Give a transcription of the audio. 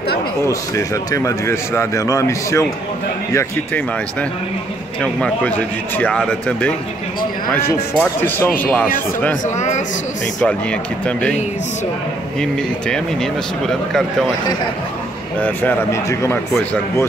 Ou seja, tem uma diversidade enorme. E aqui tem mais, né? Tem alguma coisa de tiara também. Tiara, mas o forte são os laços, né? Os laços. Tem toalhinha aqui também. Isso. E tem a menina segurando o cartão aqui. Vera, me diga uma coisa.